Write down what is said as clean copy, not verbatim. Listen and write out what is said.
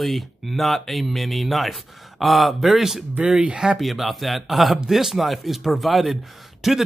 Not a mini knife. Very, very happy about that. This knife is provided to the